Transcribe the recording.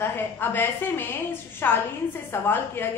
है। अब ऐसे में शालीन से सवाल किया गया।